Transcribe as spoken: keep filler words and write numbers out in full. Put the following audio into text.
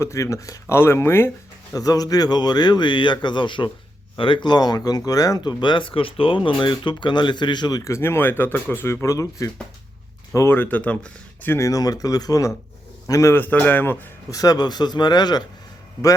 Потрібно. Але ми завжди говорили, і я казав, що реклама конкуренту безкоштовно на YouTube каналі Сергій Шелудько. Знімаєте таку свою продукцію, говорите там ціни і номер телефона. І ми виставляємо в себе в соцмережах.